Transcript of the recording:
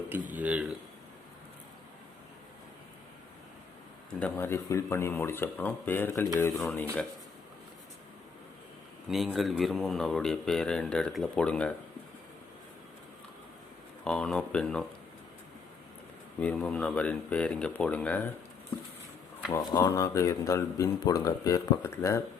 7. இந்த மாதிரி ஃபில் பண்ணி முடிச்ச அப்புறம் பெயர்கள் எழுதணும். நீங்கள் விரும்பும் நபருடைய பெயரை இந்த இடத்துல போடுங்க. ஆணோ பெண்ணோ விரும்பும் நபரின் பெயர் இங்கே போடுங்க. ஆணாக இருந்தால் பின் போடுங்க பேர் பக்கத்தில்.